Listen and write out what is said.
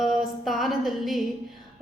ಸ್ಥಾನದಲ್ಲಿ.